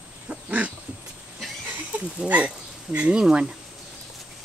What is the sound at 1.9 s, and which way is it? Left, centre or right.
Speech, right.